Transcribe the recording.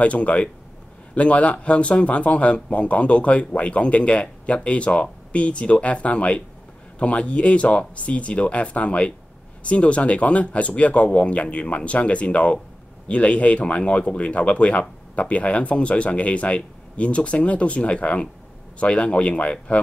規中矩。另外啦，向相反方向望港島區維港景嘅1A 座 B 至到 F 單位，同埋2A 座 C 至到 F 單位，線道上嚟講呢，係屬於一個旺人緣文昌嘅線道，以理氣同埋外局巒頭嘅配合，特別係喺風水上嘅氣勢，延續性呢都算係強。所以呢，我認為向